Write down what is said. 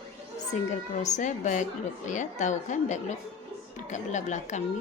Single crochet back loop ya, tahu kan back loop dekat belah belakang ni.